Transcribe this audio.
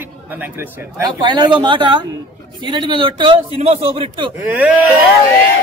నన్ను ఎంకరేజ్ చేయండి. ఫైనల్ గా మాట, సీరెట్ మీద ఒట్టు, cinema super hit.